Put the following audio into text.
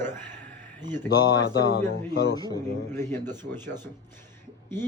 Є такий майстер у ну, Венгрії, ну, хороший, да. легенда свого часу. І